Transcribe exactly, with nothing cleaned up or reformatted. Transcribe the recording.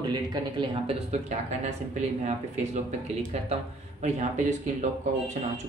Delete करने के लिए यहाँ पे दोस्तों क्या करना है, सिंपली मैं यहाँ पे फेस लॉक पे क्लिक करता हूँ और यहाँ पे जो स्क्रीन लॉक का ऑप्शन आ चुका।